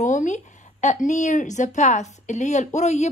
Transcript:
رومي، near the path اللي هي القريبة.